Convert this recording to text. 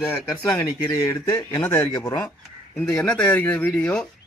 இந்த கரிசலாங்கண்ணி கீரையை எடுத்து எண்ணெய் தயாரிக்க போகிறோம். இந்த எண்ணெய் தயாரிக்கிற வீடியோ.